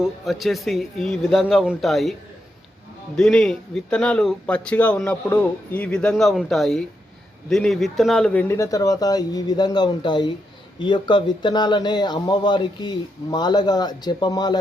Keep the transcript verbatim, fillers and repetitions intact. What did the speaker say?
వచ్చేసి ఈ విధంగా ఉంటాయి. దీని విత్తనాలు పచ్చిగా ఉన్నప్పుడు ఈ విధంగా ఉంటాయి. దీని విత్తనాలు ఎండిన తర్వాత ఈ విధంగా ఉంటాయి. ఈ యొక్క విత్తనాలనే అమ్మవారికి మాలగా, జపమాల.